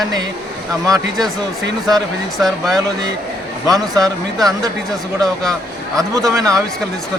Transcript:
మా teachers Seenu sir physics sir, biology Bhanu sir, మిగతా అందరు టీచర్స్ కూడా ఒక అద్భుతమైన ఆవిష్కరణ తీసుకొచ్చి.